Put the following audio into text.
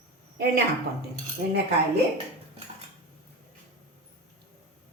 ಎಣ್ಣೆ ಹಾಕ್ಕೊತೀನಿ. ಎಣ್ಣೆ ಕಾಯಲಿ.